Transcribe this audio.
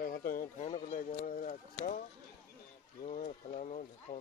तो ठहन को ले जाओ। अच्छा, यूं फलानो ढिकानो।